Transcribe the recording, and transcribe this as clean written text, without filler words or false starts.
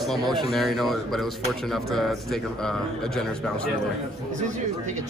Slow motion there, you know, but it was fortunate enough to take a generous bounce in there. Is this you take a